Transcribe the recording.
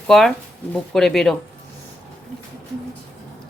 কর, বুক করে বেরো।